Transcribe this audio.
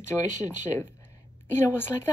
Situationship, was like that.